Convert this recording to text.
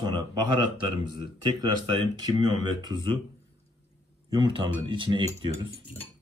Sonra baharatlarımızı tekrar sayayım. Kimyon ve tuzu yumurtamızın içine ekliyoruz.